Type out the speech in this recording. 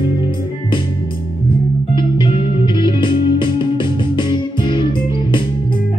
(no speech)